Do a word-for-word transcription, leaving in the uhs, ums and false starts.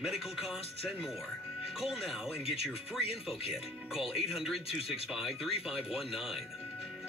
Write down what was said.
Medical costs and more. Call now and get your free info kit. Call eight hundred, two six five, three five one nine.